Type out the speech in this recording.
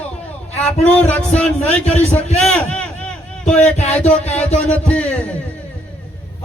આપણું રક્ષણ નહીં કરી શકે તો એ કાયદો કાયદો નથી.